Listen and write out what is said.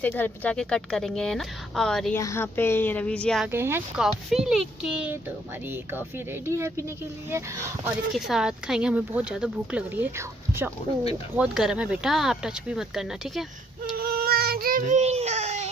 घर पे जाके कट करेंगे, है ना। और यहाँ पे रवि जी आ गए हैं कॉफ़ी लेके, तो हमारी कॉफ़ी रेडी है पीने के लिए और इसके साथ खाएंगे। हमें बहुत ज़्यादा भूख लग रही है। अच्छा, बहुत गर्म है बेटा, आप टच भी मत करना, ठीक है।